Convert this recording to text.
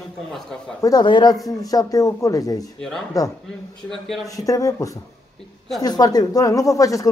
Nu pun masca afară. Păi da, dar erați 7-8 colegi aici. Eram? Da. Și dacă eram Și trebuie pusă. Păi, gata, știți foarte bine. Doamne, nu vă faceți că